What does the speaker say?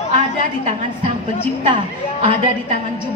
Ada di tangan Sang Pencipta, ada di tangan.